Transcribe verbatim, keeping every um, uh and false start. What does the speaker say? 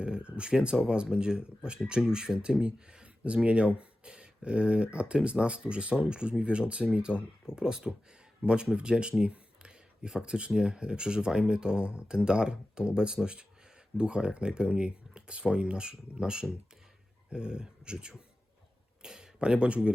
uświęcał was, będzie właśnie czynił świętymi, zmieniał. A tym z nas, którzy są już ludźmi wierzącymi, to po prostu bądźmy wdzięczni i faktycznie przeżywajmy to, ten dar, tą obecność Ducha jak najpełniej w swoim nasz, naszym życiu. Panie, bądź uwielbiony.